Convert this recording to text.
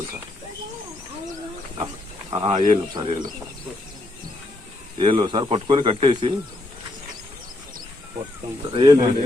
ఏలు సార్, ఏలు సార్, ఏలు సార్ పట్టుకొని కట్టేసి. ఏలు.